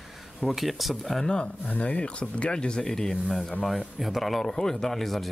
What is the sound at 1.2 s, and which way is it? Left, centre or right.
Speech, centre.